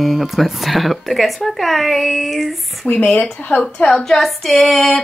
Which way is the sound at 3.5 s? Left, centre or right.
Left.